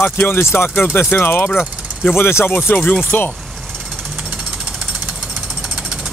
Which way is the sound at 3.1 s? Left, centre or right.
Left.